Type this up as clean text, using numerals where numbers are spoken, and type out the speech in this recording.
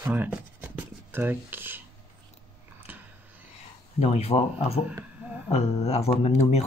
Ouais. Tac. Non, il faut avoir même numéro.